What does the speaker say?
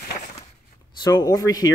So over here,